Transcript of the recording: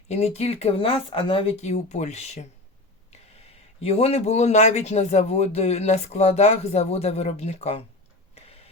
І не тільки в нас, а навіть і у Польщі. Його не було навіть на складах завода-виробника.